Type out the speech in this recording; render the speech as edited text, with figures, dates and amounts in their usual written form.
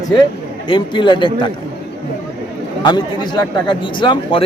MP ল্যাডের টাকা আমি 30 লাখ টাকা দিয়েছিলাম, পরে।